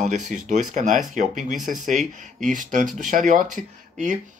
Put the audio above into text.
Desses dois canais, que é o Pinguim Sensei e Estante do Chariote, e